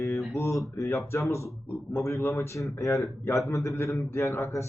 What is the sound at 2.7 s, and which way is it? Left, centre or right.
Speech, left.